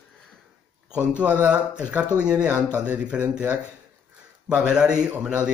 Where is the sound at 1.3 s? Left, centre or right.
Centre.